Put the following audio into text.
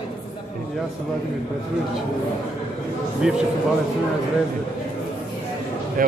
Ja sam Vladimir Petrović, bivši fudbaler Crvene zvezde. Evo.